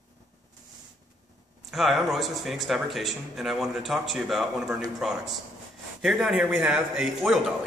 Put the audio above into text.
Hi, I'm Royce with Phoenix Fabrication, and I wanted to talk to you about one of our new products. Here down here we have a oil dolly.